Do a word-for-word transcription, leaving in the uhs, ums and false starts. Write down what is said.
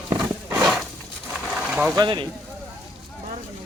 भाव काय झाले?